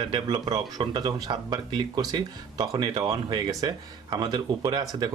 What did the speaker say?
Developer অপশনটা যখন 7 বার click করছি তখন এটা অন হয়ে গেছে। আমাদের উপরে আছে দেখুন।